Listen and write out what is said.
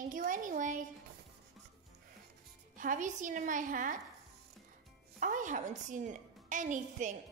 Thank you anyway. Have you seen my hat? I haven't seen anything.